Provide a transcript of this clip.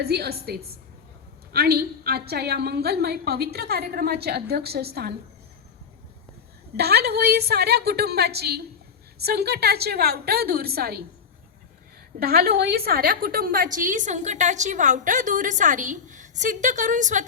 ही असतेच. आणि आजच्या या मंगलमय पवित्र कार्यक्रमाचे अध्यक्षस्थान. ढाल होई साऱ्या कुटुंबाची, संकटाचे वावटळ दूर सारी. ढाल होई साऱ्या कुटुंबाची, संकटाची वावटळ दूर सारी, सिद्ध करून स्वतः.